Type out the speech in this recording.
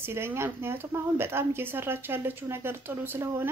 ይለኛል። ምክንያቱም አሁን በጣም እየሰራች ያለችው ነገር ጥሩ ስለሆነ።